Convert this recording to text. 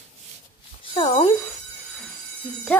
So,